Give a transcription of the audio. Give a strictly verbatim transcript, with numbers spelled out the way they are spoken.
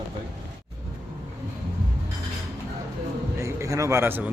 এখানেও বার আছে।